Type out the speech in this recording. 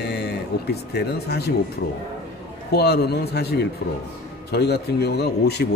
오피스텔은 45%, 코아루는 41%, 저희 같은 경우가